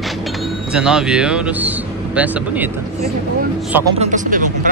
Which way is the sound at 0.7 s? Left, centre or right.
Centre.